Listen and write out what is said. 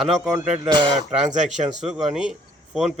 Unaccounted transactions కానీ PhonePe.